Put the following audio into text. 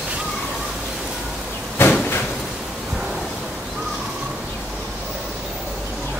(no speech)